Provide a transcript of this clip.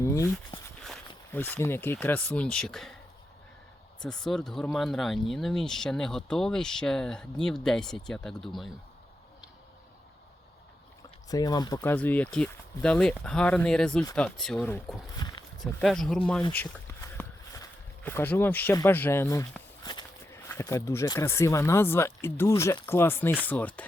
Ось він який красунчик. Це сорт гурман ранній. Ну, він ще не готовий, ще днів 10, я так думаю. Це я вам показую, які дали гарний результат цього року. Це теж гурманчик. Покажу вам ще бажену. Така дуже красива назва і дуже класний сорт.